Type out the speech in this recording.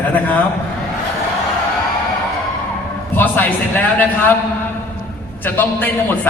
แล้วนะครับ พอใส่เสร็จแล้วนะครับ จะต้องเต้นทั้งหมด